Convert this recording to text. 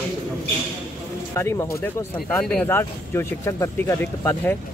अधिकारी महोदय को 97,000 जो शिक्षक भर्ती का रिक्त पद है।